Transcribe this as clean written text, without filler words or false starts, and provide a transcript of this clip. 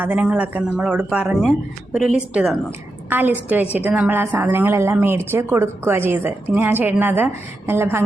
സാധനങ്ങളൊക്കെ നമ്മളോട് പറഞ്ഞ് ഒരു ലിസ്റ്റ് തന്നു. ആ ലിസ്റ്റ് വെച്ചിട്ട് നമ്മൾ ആ സാധനങ്ങളെല്ലാം മേടിച്ച് കൊടുക്കുക ചെയ്തത്. പിന്നെ ആ ചേട്ടനത് നല്ല ഭംഗി.